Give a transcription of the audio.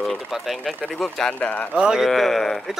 Situ Patenggang tadi gue bercanda. Oh gitu. Itu.